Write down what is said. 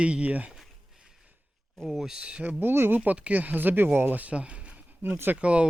Є. Ось. Були випадки, забивалося. Ну, це коли.